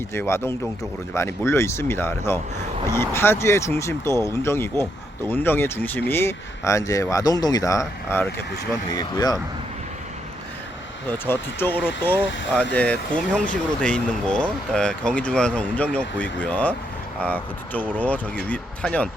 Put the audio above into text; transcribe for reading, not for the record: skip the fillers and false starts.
이제 와동동 쪽으로 이제 많이 몰려 있습니다. 그래서 이 파주의 중심 또 운정이고 또 운정의 중심이 이제 와동동이다. 이렇게 보시면 되겠고요. 그래서 저 뒤쪽으로 또 이제 돔 형식으로 돼 있는 곳 경의중앙선 운정역 보이고요. 그 뒤쪽으로 저기 탄현.